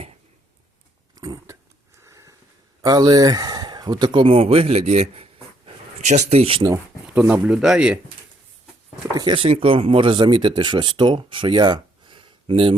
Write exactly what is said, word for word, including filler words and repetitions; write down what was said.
От. Але у такому вигляді, частично, хто наблюдає, потихесенько може замітити щось то, що я не.